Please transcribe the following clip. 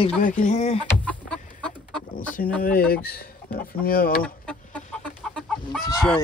Eggs back in here. I don't see no eggs. Not from y'all. It's a shame.